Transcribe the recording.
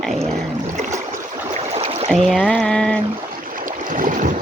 Ayan. Ayan.